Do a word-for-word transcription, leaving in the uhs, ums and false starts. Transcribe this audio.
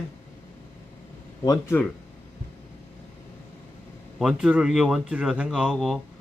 원줄, 원줄을 이게 원줄이라 생각하고.